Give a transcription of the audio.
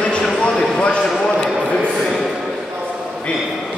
Червоний, два червоний, один синій. Бій.